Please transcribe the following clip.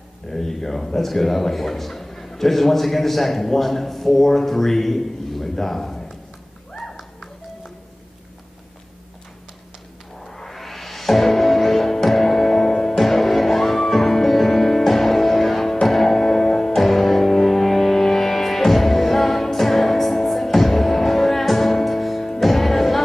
There you go. That's good. I like ones. Judges, once again, this act 1, 4, 3, You and I. Long time since I came around. Been a long